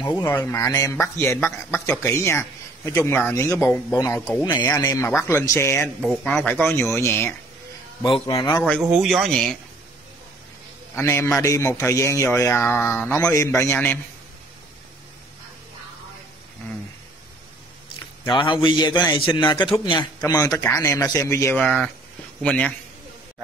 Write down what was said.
Hú thôi mà anh em bắt về bắt cho kỹ nha. Nói chung là những cái bộ nồi cũ này anh em mà bắt lên xe buộc nó phải có nhựa nhẹ, buộc là nó phải có hú gió nhẹ. Anh em đi một thời gian rồi nó mới im lại nha anh em. Rồi video tối nay xin kết thúc nha. Cảm ơn tất cả anh em đã xem video của mình nha.